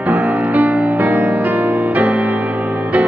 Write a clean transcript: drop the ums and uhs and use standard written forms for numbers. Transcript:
(no speech)